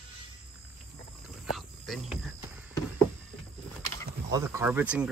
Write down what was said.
Go ahead and hop up in here. All the carpet's in